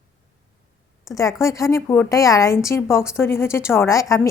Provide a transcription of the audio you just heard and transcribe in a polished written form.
তো দেখো এখানে পুরোটাই 2.5 ইঞ্চির বক্স তৈরি হয়েছে চওড়ায়। আমি